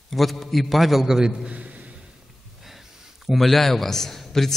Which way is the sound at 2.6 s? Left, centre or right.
Centre.